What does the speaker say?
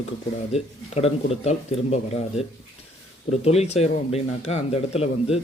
கொடுக்கக்கூடாது. கடன் கொடுத்தால் திரும்ப வராது. ஒரு தொழில் செய்கிறோம் அப்படின்னாக்கா அந்த இடத்துல வந்து.